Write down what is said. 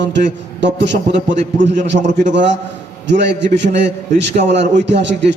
দপ্তর সম্পাদক পদে পুরুষের জন্য সংরক্ষিত করা, জুলাই এক্সিবিশনে রিস্কাওয়ালার ঐতিহাসিক যে